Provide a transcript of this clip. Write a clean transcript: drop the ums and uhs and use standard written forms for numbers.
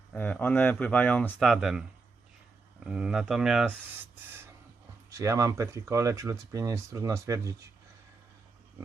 One pływają stadem. Natomiast czy ja mam petrikole, czy lucypienis, trudno stwierdzić.